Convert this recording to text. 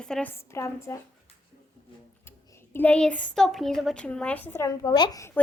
Zaraz sprawdzę. Ile jest stopni? Zobaczymy. Moja siostra mi powie. Bo